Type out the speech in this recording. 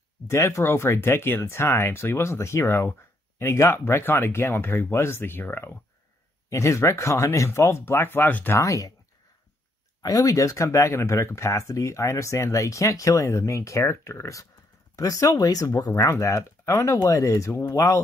Dead for over a decade at the time, so he wasn't the hero, and he got retconned again when Perry was the hero. And his retcon involved Black Flash dying. I hope he does come back in a better capacity. I understand that you can't kill any of the main characters, but there's still ways to work around that. I don't know what it is, but while